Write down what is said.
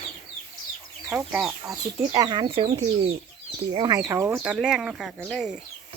เขาก็อาจสิติดอาหารเสริมที่เอาให้เขาตอนแรกเนาะค่ะ ก็เลย